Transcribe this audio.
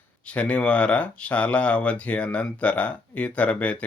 ಶನಿವಾರ ಶಾಲಾ ಅವಧಿಯ ನಂತರ ಈ ತರಬೇತಿ.